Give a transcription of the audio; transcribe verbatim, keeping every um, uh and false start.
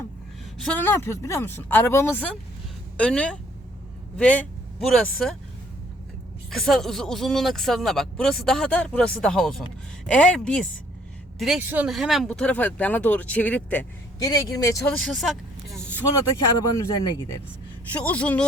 Sonra ne yapıyoruz biliyor musun? Arabamızın önü ve burası kısa uz- uzunluğuna kısalığına bak. Burası daha dar, burası daha uzun. Eğer biz direksiyonu hemen bu tarafa bana doğru çevirip de geriye girmeye çalışırsak sonradaki arabanın üzerine gideriz. Şu uzunluğu.